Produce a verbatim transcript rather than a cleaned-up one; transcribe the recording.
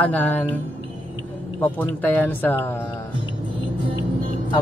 Kanan, papunta yan sa.